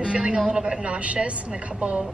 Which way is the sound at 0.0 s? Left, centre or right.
Right.